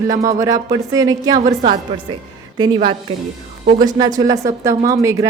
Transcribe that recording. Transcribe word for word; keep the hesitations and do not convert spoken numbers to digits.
જિલ્લામાં વરાપ પડશે અને ક્યાં વરસાદ પડશે તેની વાત કરીએ. ઓગસ્ટના છેલ્લા સપ્તાહમાં મેઘરા.